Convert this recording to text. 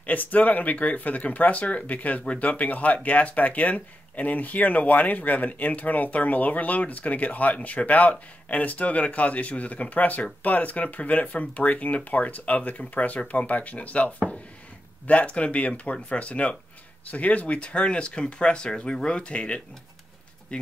It's still not going to be great for the compressor because we're dumping hot gas back in, and in here in the windings we're going to have an internal thermal overload. It's going to get hot and trip out, and it's still going to cause issues with the compressor, but it's going to prevent it from breaking the parts of the compressor pump action itself. That's going to be important for us to note. So here's we turn this compressor as we rotate it. You